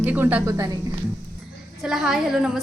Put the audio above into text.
हे कोण टाकवताने. चला, हाय, हॅलो, नमस्कार.